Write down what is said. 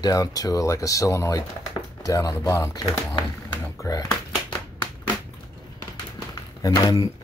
Down to like a solenoid down on the bottom. Careful, honey, I don't crack. And then